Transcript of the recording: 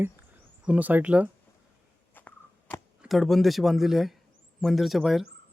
पूर्ण साईडला तटबंदी अशी बांधलेली आहे मंदिराच्या बाहेर.